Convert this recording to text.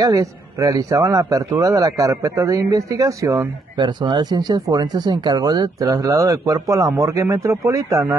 Realizaban la apertura de la carpeta de investigación. Personal de ciencias forenses se encargó del traslado del cuerpo a la morgue metropolitana.